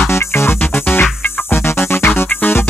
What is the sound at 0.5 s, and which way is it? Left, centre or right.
Music, left.